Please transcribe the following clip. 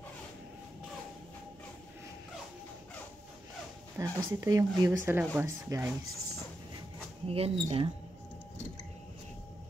Tapos ito yung view sa labas, guys. Ang ganda.